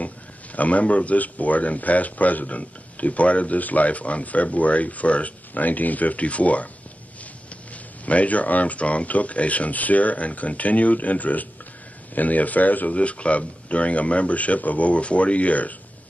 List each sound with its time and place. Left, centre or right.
0.6 s speech: left
8.0 s speech: left